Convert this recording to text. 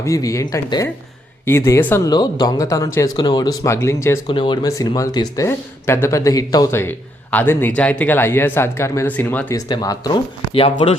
అవి ఇవి ఏంటంటే, ఈ దేశంలో దొంగతనం చేసుకునేవాడు, స్మగ్లింగ్ చేసుకునేవాడు మీద సినిమాలు తీస్తే పెద్ద పెద్ద హిట్ అవుతాయి. అదే నిజాయితీ గల ఐఏఎస్ అధికారి మీద సినిమా తీస్తే మాత్రం ఎవ్వడూ.